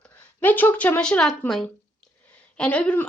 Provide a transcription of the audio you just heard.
Ve çok çamaşır atmayın. Yani öbür